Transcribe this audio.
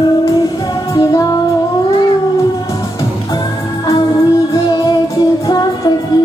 You know, I'll be there to comfort you.